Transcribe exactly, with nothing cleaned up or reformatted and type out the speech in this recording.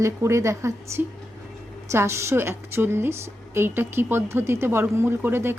তাহলে করে দেখাচ্ছি। চারশো একচল্লিশ, এইটা কি পদ্ধতিতে বর্গমূল করে দেখ।